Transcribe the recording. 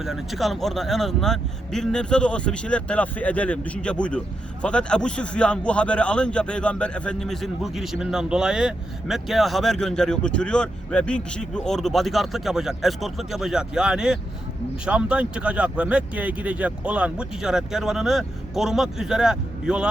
Çıkalım oradan, en azından bir nebze de olsa bir şeyler telaffi edelim. Düşünce buydu. Fakat Ebu Süfyan bu haberi alınca Peygamber Efendimizin bu girişiminden dolayı Mekke'ye haber gönderiyor, uçuruyor ve 1000 kişilik bir ordu bodyguardlık yapacak, eskortluk yapacak. Yani Şam'dan çıkacak ve Mekke'ye gidecek olan bu ticaret kervanını korumak üzere yola